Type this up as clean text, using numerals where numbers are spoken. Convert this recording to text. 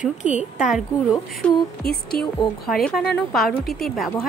শুকিয়ে তার গুঁড়ো স্যুপ, স্টিউ ও ঘরে বানানো পাউরুটিতে ব্যবহার।